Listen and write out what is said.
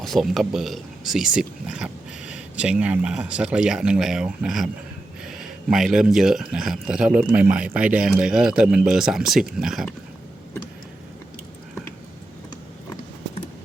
สมกับเบอร์ 40 นะครับ ใช้งานมาสักระยะหนึ่งแล้วนะครับ ไมล์เริ่มเยอะนะครับ แต่ถ้ารถใหม่ๆ ป้ายแดงเลยก็เติมเป็นเบอร์ 30 นะครับ